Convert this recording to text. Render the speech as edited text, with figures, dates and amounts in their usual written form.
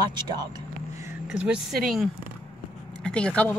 Watchdog, because we're sitting, I think, a couple.